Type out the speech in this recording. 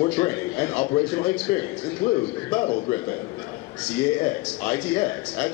Training and operational experience include Battle Griffin, CAX, ITX, at